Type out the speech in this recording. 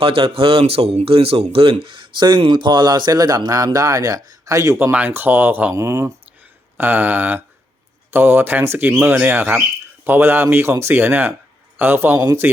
ก็จะเพิ่มสูงขึ้นสูงขึ้น ซึ่งพอเราเซตระดับน้ำได้เนี่ยให้อยู่ประมาณคอของ ตัวแทง skimmer เนี่ยครับพอเวลามีของเสียเนี่ย ฟองของเสีย